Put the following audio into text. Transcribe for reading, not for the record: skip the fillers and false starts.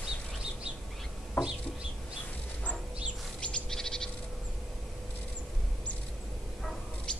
(no speech)